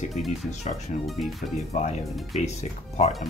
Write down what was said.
Basically, these instructions will be for the Avaya and the basic partner.